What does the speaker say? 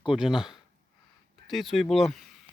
Пошкоджена птицею була.